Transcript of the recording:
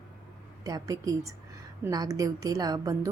त्यापैकीच नागदेवतेला बंदूक.